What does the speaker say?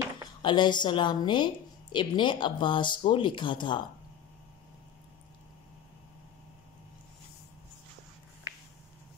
अलैहिस्सलाम ने इब्ने अब्बास को लिखा था।